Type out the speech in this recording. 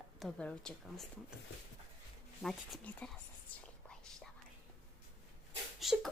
Dobra, uciekam stąd. Mati, ty mnie teraz zastrzeliłeś, dawaj. Szybko.